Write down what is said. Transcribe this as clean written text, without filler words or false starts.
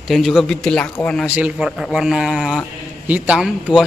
Dan juga Beadlock warna silver, warna hitam, 2